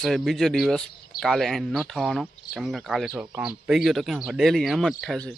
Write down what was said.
બીજો દિવસ કાલે એન્ડ ન થવાનો, કેમ કે કાલે થોડું કામ પડી ગયો તો કેમ ડેલી એમ જ થશે.